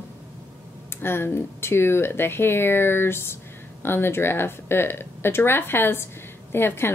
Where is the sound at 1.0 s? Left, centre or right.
Left.